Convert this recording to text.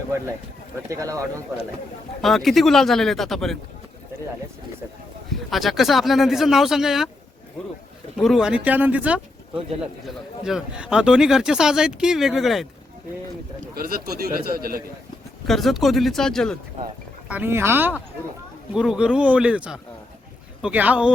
पडलाय, प्रत्येकाला वाढवून पडलाय. किती गुलाल झालेले आहेत आतापर्यंत? तरी झाले असतील 20. अच्छा, कसं आपल्या नंदीचं नाव सांगा या. गुरु. गुरु. आणि त्या नंदीचं? तो जलक. दोन्ही घरचे साज आहेत की वेगवेगळे आहेत? ते मित्राचे. कर्जत कोदिवलीचा झलक आहे. कर्जत कोदिवलीचा जलद. हा. आणि हा गुरु, गुरु ओवलेचा. हा. ओके, हा.